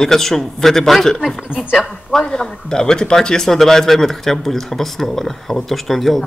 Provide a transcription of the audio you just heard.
Мне кажется, что в этой партии... На позициях, в проигранных. Да, в этой партии, если он добавит время, это хотя бы будет обоснованно. А вот то, что он делал.